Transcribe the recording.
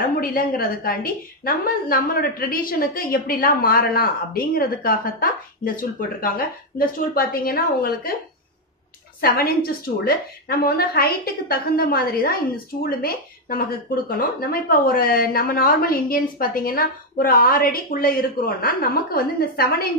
முடியலங்கிறதுக்காண்டி நம்மளோட ட்ரெடிஷனுக்கு எப்படிலாம் மாறலாம் அப்படிங்கிறதுக்காகத்தான் இந்த ஸ்டூல் போட்டிருக்காங்க. இந்த ஸ்டூல் பார்த்தீங்கன்னா உங்களுக்கு 7 இன்ச் ஸ்டூலு. நம்ம வந்து ஹைட்டுக்கு தகுந்த மாதிரி தான் இந்த ஸ்டூலுமே நமக்கு கொடுக்கணும். நம்ம இப்போ ஒரு நம்ம நார்மல் இந்தியன்ஸ் பார்த்தீங்கன்னா ஒரு 6 அடிக்குள்ளே இருக்கிறோம்னா நமக்கு வந்து இந்த 7 இன்ச்.